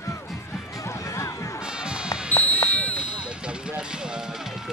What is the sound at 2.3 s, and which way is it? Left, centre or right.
Basketball bounce, left.